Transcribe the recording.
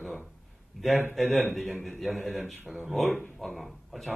Dert elem دېگەندە يەنە ئەلەم چىقىدۇ. روي ئالام.